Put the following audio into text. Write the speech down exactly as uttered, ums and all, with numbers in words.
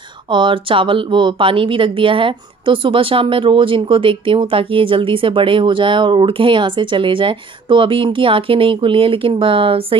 और चावल वो पानी भी रख दिया है। तो सुबह शाम मैं रोज़ इनको देखती हूँ ताकि ये जल्दी से बड़े हो जाएं और उड़ के यहाँ से चले जाएं। तो अभी इनकी आंखें नहीं खुली हैं, लेकिन सही।